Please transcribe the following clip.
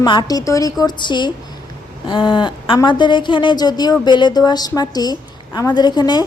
মাটি তৈরি করছি। আমাদের এখানে যদিও বেলে দোআঁশ মাটি, আমাদের এখানে।